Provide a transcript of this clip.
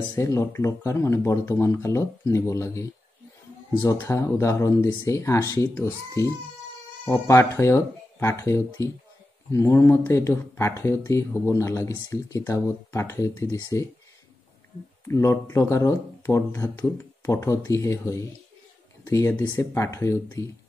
আছে লট লকাৰ, মানে বৰ্তমান কালত নিব লাগে। যথা উদাহৰণ দিছে, আশীত অস্তি, অপাঠয়ত পাঠয়তি। মোৰ মতে এইটো পাঠয়তি হ'ব নালাগিছিল, কিতাপত পাঠয়তি দিছে। লট লকাৰত পট ধাতুৰ পঠতিহে হয়, কিন্তু ইয়াত দিছে পাঠয়তি।